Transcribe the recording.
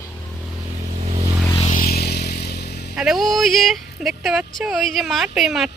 আরে ওই যে দেখতে পাচ্ছ, ওই যে মাঠ, ওই মাঠ।